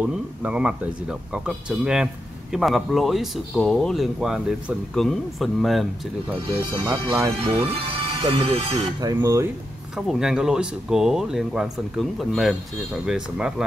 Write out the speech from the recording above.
Đang có mặt tại di động cao cấp.vn. Khi bạn gặp lỗi sự cố liên quan đến phần cứng, phần mềm trên điện thoại Vsmart Life 4, cần một địa chỉ thay mới, khắc phục nhanh các lỗi sự cố liên quan phần cứng, phần mềm trên điện thoại Vsmart Life.